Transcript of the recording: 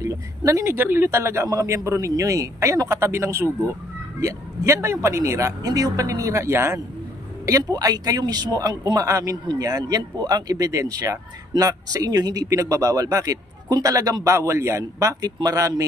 Naninigarilyo talaga ang mga miyembro ninyo eh. Ayan o, katabi ng sugo. Yan ba yung paninira? Hindi yung paninira yan. Ayan po ay kayo mismo ang umaamin ho niyan. Yan po ang ebidensya na sa inyo hindi pinagbabawal. Bakit? Kung talagang bawal yan, bakit marami